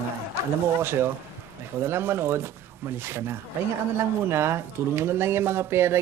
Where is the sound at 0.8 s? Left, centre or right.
Right.